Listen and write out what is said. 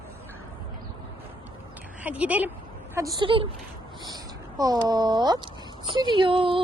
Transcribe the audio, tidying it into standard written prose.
Hadi gidelim. Hadi sürelim. Hop. Sürüyor.